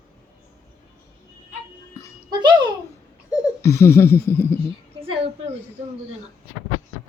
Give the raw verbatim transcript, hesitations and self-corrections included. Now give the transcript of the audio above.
ওকে, ঠিক আছে, উপরে বুঝো, তুমি বুঝো না।